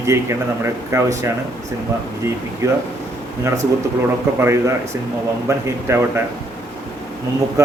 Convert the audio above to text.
വിജയിക്കേണ്ട നമ്മുടെയൊക്കെ ആവശ്യമാണ്. സിനിമ വിജയിപ്പിക്കുക. നിങ്ങളുടെ സുഹൃത്തുക്കളോടൊക്കെ പറയുക, ഈ സിനിമ വമ്പൻ ഹിറ്റാവട്ടെ. മമ്മൂക്ക.